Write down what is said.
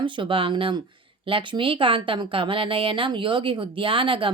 శుభాంగం Lakshmikantham కమలనయనం Yogi హృద్యానగం.